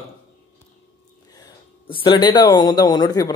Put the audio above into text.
சில டேட்டா அவங்க வந்து அவங்க நோட்டிஃபை.